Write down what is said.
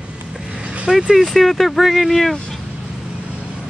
Wait till you see what they're bringing you.